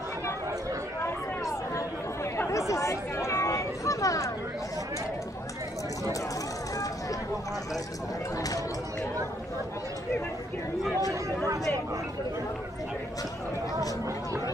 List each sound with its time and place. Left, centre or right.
2.3 s chatter: left
8.4 s speech: left